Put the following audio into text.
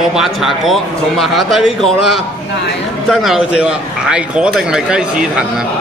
蘿蔔茶果同埋下低呢個啦，真係好笑啊！艾果定係雞屎藤啊？